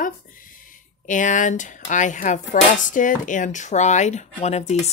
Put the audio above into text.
And I have frosted and tried one of these.